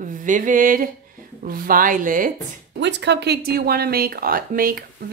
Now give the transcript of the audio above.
Vivid Violet. Which cupcake do you want to make?